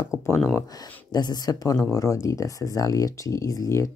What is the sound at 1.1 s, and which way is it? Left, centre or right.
Speech, left.